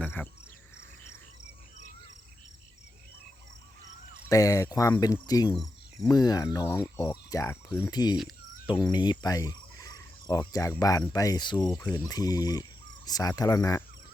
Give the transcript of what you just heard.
นะครับ แต่ความเป็นจริงเมื่อน้องออกจากพื้นที่ตรงนี้ไป ออกจากบ้านไปสู่พื้นที่สาธารณะ